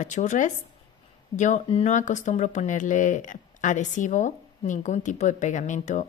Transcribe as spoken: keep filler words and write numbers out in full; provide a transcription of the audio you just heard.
Apachurres. Yo no acostumbro ponerle adhesivo, ningún tipo de pegamento.